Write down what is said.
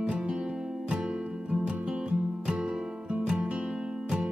(no speech)